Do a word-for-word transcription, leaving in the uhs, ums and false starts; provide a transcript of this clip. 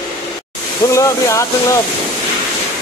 เพิ่งเริ่มพี่อาร์ตเพิ่งเริ่ม